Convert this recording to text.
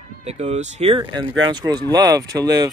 that goes here, and ground squirrels love to live.